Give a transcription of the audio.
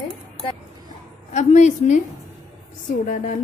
अब मैं इसमें सोडा डालूँ।